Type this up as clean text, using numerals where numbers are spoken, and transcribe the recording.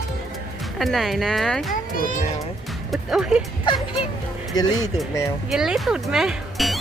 อันไหนนะ ตูดแมวไหม อุ๊ย เยลลี่ตูดแมว เยลลี่ตูดแมว